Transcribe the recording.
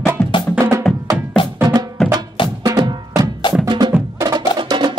(no speech)